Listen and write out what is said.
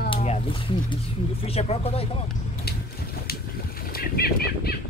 Regarde, il suit, il suit. You fish a crocodile, come on.